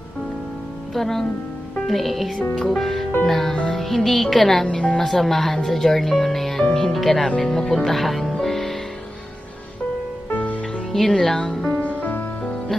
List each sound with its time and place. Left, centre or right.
0.9 s speech: centre
7.2 s speech: centre
8.4 s music: centre
10.3 s music: left
10.9 s speech: centre
11.3 s music: left
11.7 s music: left
12.1 s music: left